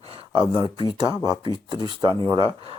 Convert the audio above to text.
আপনার পিতা বা পিতৃস্থানীয়রা।